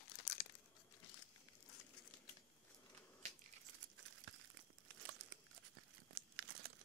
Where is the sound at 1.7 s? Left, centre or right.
Left.